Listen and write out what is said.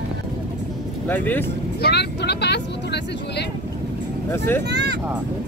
Like this. थोड़ा थोड़ा पास, वो थोड़ा से झूले। ऐसे? हाँ।